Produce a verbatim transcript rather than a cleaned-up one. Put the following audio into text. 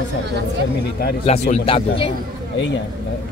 Ser militar. La soldado. Ella.